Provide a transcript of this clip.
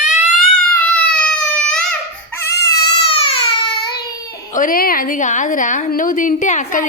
ఒరే అది కాదురా, నువ్వు తింటే అక్క.